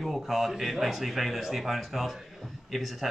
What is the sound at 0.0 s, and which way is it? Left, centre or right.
A man's voice, centre.